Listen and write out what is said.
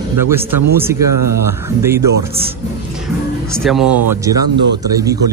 Da questa musica dei Doors. Stiamo girando tra i vicoli.